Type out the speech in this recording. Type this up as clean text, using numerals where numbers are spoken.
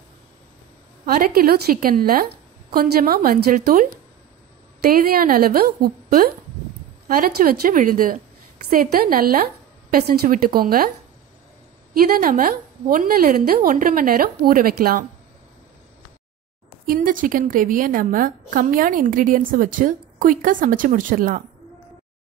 அரை கிலோ சிக்கனில் கொஞ்சமாக மஞ்சள் தூள், தேவையான அளவு உப்பு, அரைச்சி வச்ச விழுது சேர்த்து நல்லா பிசைஞ்சு விட்டுக்கோங்க. இதை நம்ம 1லிருந்து 1.5 மணி நேரம் ஊற வைக்கலாம். இந்த சிக்கன் கிரேவியை நம்ம கம்மியான இன்க்ரீடியன்ஸை வச்சு குயிக்காக சமைச்சு முடிச்சிடலாம்.